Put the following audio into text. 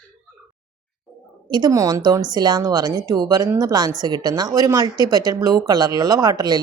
ഇത് മോന്തോൺസില എന്ന് പറഞ്ഞ് ട്യൂബറിൽ നിന്ന് പ്ലാന്റ്സ് കിട്ടുന്ന ഒരു multi petal blue കളറിലുള്ള വാട്ടർ ലില്ലി.